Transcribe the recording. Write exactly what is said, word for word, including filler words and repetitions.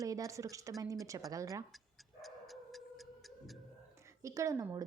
ఏ దారి సురక్షితమైంది మీరు చెప్పగలరా? ఇక్కడ ఉన్న మూడు.